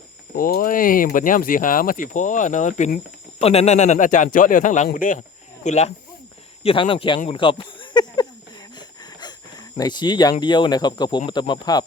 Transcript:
โอ้ยบัดยามสิหามาสิพ่อเนาะมันเป็นโอ้นั่นนั่นนั่นอาจารย์เจาะเดียวทั้งหลังหมดเด้อคุณละ อยู่ทางน้ำแข็งบุญครับ ในชี้อย่างเดียวนะครับกับผมอาตมาภาพ